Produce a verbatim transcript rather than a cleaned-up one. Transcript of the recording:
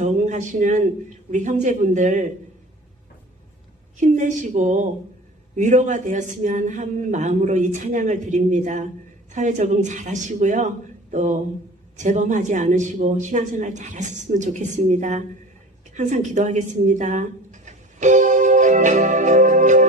적응하시는 우리 형제분들 힘내시고 위로가 되었으면 한 마음으로 이 찬양을 드립니다. 사회 적응 잘 하시고요. 또 재범하지 않으시고 신앙생활 잘 하셨으면 좋겠습니다. 항상 기도하겠습니다.